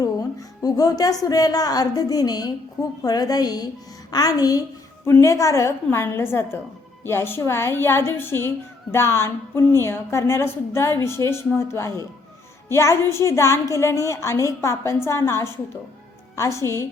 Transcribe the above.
उगवत्या सूर्याला अर्घ्य देणे खूप फलदायी आणि पुण्यकारक मानलं जातं. याशिवाय या दिवशी दान पुण्य करण्याला सुद्धा विशेष महत्त्व आहे. या दिवशी दान केल्याने अनेक पापांचा नाश होतो अशी.